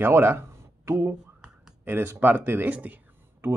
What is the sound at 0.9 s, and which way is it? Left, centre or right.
Speech, right.